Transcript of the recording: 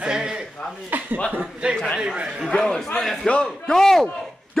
Hey, what? You go. Go. Go!